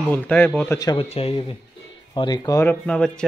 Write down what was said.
बोलता है, बहुत अच्छा बच्चा है ये भी। और एक और अपना बच्चा।